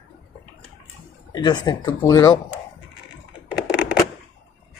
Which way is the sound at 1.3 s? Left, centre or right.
Centre.